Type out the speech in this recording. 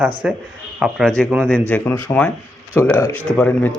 আছে। আপনারা যে কোনো দিন যে কোনো সময় চলে আসতে পারেন।